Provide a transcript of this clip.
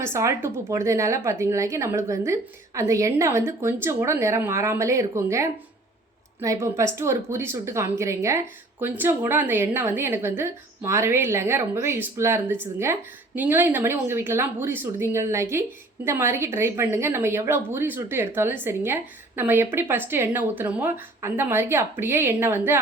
Salt உப்பு போடுறதுனால பார்த்தீங்கன்னாக்கி நம்மளுக்கு வந்து அந்த எண்ணெய் வந்து கொஞ்சம் கூட நிறம் மாறாமலே இருக்குங்க. நான் இப்போ ஃபஸ்ட்டு ஒரு பூரி சுட்டு காமிக்கிறேங்க. கொஞ்சம் கூட அந்த எண்ணெய் வந்து எனக்கு வந்து மாறவே இல்லைங்க. ரொம்பவே யூஸ்ஃபுல்லாக இருந்துச்சுங்க. நீங்களும் இந்த மாதிரி உங்கள் வீட்டிலலாம் பூரி சுடுதீங்கன்னாக்கி இந்த மாதிரிக்கு ட்ரை பண்ணுங்கள். நம்ம எவ்வளோ பூரி சுட்டு எடுத்தாலும் சரிங்க, நம்ம எப்படி ஃபஸ்ட்டு எண்ணெய் ஊற்றுறோமோ அந்த மாதிரிக்கு அப்படியே எண்ணெய் வந்து.